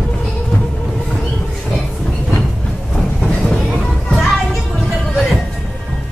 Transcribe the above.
За, ингээд гүйлтэй.